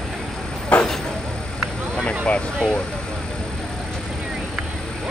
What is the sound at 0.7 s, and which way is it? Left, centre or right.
Vehicle, left.